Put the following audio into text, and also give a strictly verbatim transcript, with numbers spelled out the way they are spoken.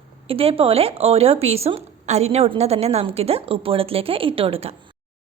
ഇതേപോലെ ഓരോ പീസും അരിഞ്ഞ ഉടനെ തന്നെ നമുക്കിത് ഉപ്പുവെള്ളത്തിലേക്ക് ഇട്ട് കൊടുക്കാം.